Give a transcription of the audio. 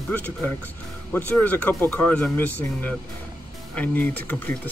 Booster packs, which there is a couple cards I'm missing that I need to complete the